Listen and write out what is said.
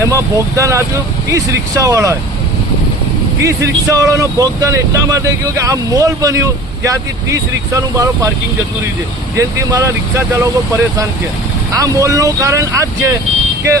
એમાં ભોગદાન આપ્યું 30 રિક્ષાવાળાએ. 30 રિક્ષાવાળાનો ભોગદાન એટલા માટે ગયું કે આ મોલ બન્યું ત્યાંથી 30 રિક્ષાનું મારું પાર્કિંગ જતું રહ્યું છે, જેનાથી મારા રિક્ષા ચાલકો પરેશાન છે. આ મોલનું કારણ આ જ છે કે.